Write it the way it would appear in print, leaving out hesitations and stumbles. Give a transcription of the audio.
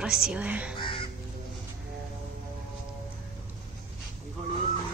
Красивые.